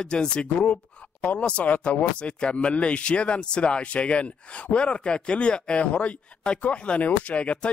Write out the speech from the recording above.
Agency Group oo la socota website-ka maleeshiyadan, sida ay sheegeen. Weerarka keliya ee horay ay kooxdani u sheegatay.